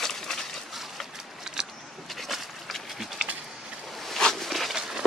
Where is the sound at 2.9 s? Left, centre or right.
Centre.